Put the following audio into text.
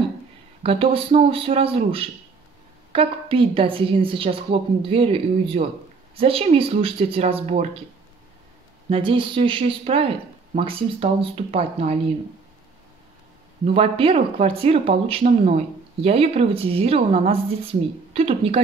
Готова снова все разрушить. Как пить дать, Ирина сейчас хлопнет дверью и уйдет. Зачем ей слушать эти разборки? Надеюсь, все еще исправит? Максим стал наступать на Алину. Ну, во-первых, квартира получена мной. Я ее приватизировала на нас с детьми. Ты тут ни